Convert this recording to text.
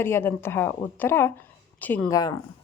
ಸರಿಯಾದಂತಹ ಉತ್ತರ ಚಿಂಗಮ್.